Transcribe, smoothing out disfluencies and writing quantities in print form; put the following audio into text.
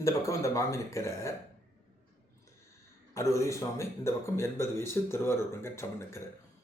இந்த பக்கம் அந்த மாமி நிற்கிறார், 60 வயசு சுவாமி. இந்த பக்கம் 80 வயசு திருவாரூர் வெங்கட்ரமன் நிற்கிறார்.